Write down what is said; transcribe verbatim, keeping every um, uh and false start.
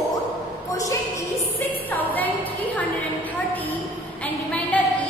Quotient is six thousand three hundred thirty and remainder